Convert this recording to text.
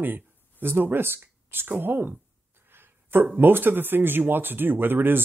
There's no risk. Just go home. For most of the things you want to do, whether it is